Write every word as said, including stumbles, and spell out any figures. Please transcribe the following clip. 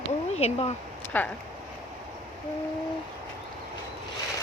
โอ้ยเห็นบ่ ค่ะ โอ้